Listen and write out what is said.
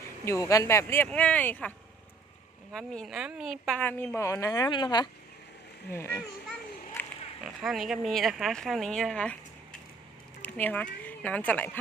อยู่กันแบบเรียบง่ายค่ะ นะคะมีน้ำมีปลา มีบ่อน้ำนะคะ ข้างนี้ก็มีนะคะ ข้างนี้นะคะ นี่ค่ะน้ำจะไหล